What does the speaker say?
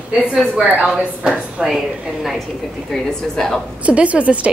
This was where Elvis first played in 1953. This was the Elvis. So this was the stage.